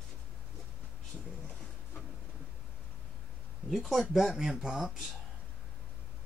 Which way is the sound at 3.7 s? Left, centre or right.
Centre.